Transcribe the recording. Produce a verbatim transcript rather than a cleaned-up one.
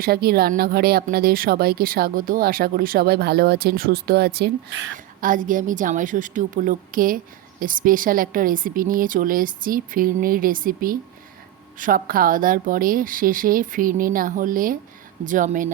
বৈশাখীর রান্নাঘরে আপনাদের সবাইকে স্বাগত। আশা করি সবাই ভালো আছেন, সুস্থ আছেন। আজকে আমি জামাই ষষ্ঠী উপলক্ষে স্পেশাল একটা রেসিপি নিয়ে চলে এসেছি, ফিরনির রেসিপি। সব খাওয়া দাওয়ার পরে শেষে ফিরনি না হলে জমে না।